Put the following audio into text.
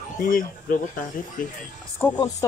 Mini Robota редкий. Сколько он стоит?